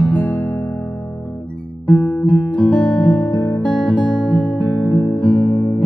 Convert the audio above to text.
(no speech)